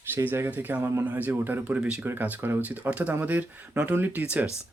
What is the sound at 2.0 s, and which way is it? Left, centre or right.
Speech, right.